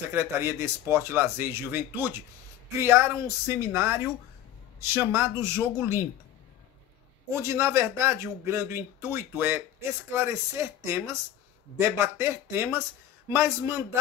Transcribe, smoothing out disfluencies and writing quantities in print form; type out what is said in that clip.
Secretaria de Esporte, Lazer e Juventude criaram um seminário chamado Jogo Limpo, onde, na verdade, o grande intuito é esclarecer temas, debater temas, mas mandar